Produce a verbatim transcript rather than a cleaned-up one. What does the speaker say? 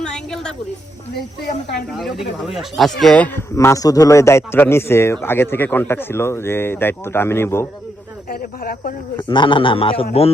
আজকে মাসুদ হলো এই দায়িত্বটা নিছে, আগে থেকে কন্ট্যাক্ট ছিল যে দায়িত্বটা আমি নিব। না না না, মাসুদ বন্ধু।